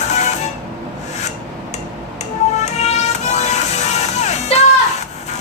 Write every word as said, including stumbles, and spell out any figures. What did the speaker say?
Chưa.